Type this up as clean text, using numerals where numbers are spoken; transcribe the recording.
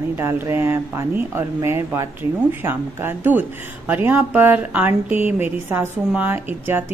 डाल रहे हैं पानी और मैं बांट रही हूँ शाम का दूध। और यहाँ पर आंटी, मेरी सासू माँ इज्जाती।